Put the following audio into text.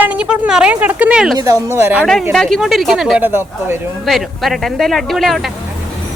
ഇനിയിപ്പോ നിറയാൻ കിടക്കുന്നേ ഉള്ളൂ. ഇനി ഇതൊന്ന് വരാൻ അവിടെ ഉണ്ടാക്കിക്കൊണ്ടിരിക്കുന്നുണ്ട്. പക്വട വരും. വരും, വരട്ടെ, എന്തായാലും അടിപൊളിയാവട്ടെ.